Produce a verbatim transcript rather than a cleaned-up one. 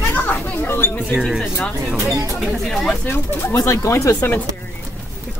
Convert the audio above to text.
But like Mister G said not to because he didn't want to, was like going to a cemetery.